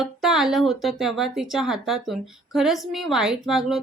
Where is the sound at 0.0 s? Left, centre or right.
Centre.